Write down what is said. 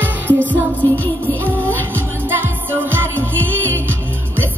There's something in the air. You and I so hot in here.